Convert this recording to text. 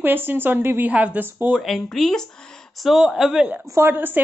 Questions only we have this 4 entries. So for the